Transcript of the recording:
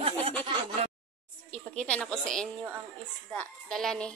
Ipakita na ko sa inyo ang isda. Dala ni.